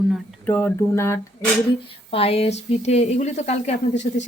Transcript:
Donut, এগুলি পায়েস, পিঠে, এগুলি তো কালকে আপনাদের সাথে।